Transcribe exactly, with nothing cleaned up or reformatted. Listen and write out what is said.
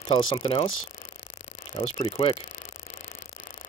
Tell us something else? That was pretty quick.